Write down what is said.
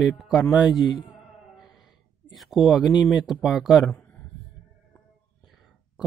लेप करना है जी। इसको अग्नि में तपाकर।